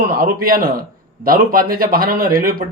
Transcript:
आरोपी यानं दारू पाजण्याच्या बहाण्यानं रेल्वे.